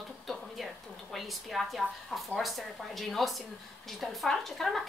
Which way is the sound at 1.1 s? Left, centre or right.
Centre.